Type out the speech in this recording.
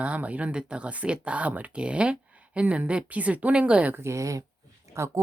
막 이런 데다가 쓰겠다 막 이렇게 했는데 빚을 또 낸 거예요, 그게. 갖고.